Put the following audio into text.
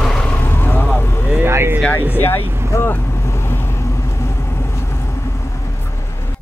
ရပါပြီ။ ဆရာကြီးဆရာကြီးဆရာကြီး။ ဟာ။